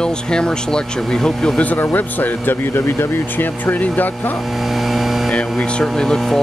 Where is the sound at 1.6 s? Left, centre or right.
Left.